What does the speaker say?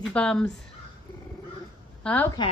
Bums. Okay.